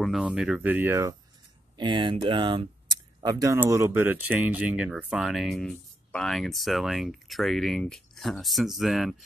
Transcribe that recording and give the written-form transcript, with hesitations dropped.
4mm video, and I've done a little bit of changing and refining, buying and selling, trading since then.